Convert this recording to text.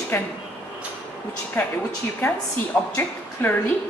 Which you can see object clearly.